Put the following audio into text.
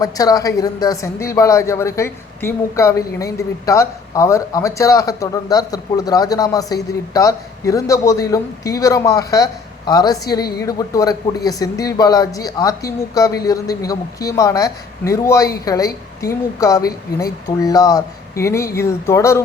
அமைச்சராக இருந்த செந்தில் பாலாஜி அவர்கள் திமுகவில் இணைந்து விட்டார். அவர் அமைச்சராக தொடர்ந்தார். தற்பொழுது ராஜினாமா செய்துவிட்டார். இருந்தபோதிலும் தீவிரமாக அரசியலில் ஈடுபட்டு வரக்கூடிய செந்தில் பாலாஜி அதிமுகவில் இருந்து மிக முக்கியமான நிர்வாகிகளை திமுகவில் இணைத்துள்ளார். இனி இது தொடரும்.